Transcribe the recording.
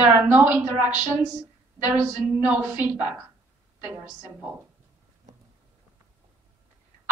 There are no interactions, there is no feedback. They are simple.